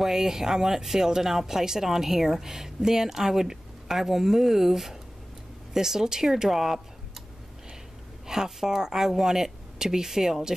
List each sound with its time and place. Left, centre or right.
0.0 s a woman's voice: centre
8.3 s a woman's voice: centre